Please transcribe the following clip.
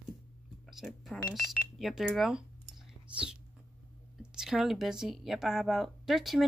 As I promised. Yep, there you go. It's currently busy. Yep, I have about 13 minutes.